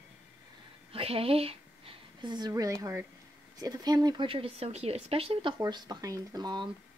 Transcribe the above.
Okay? This is really hard. See, the family portrait is so cute, especially with the horse behind the mom.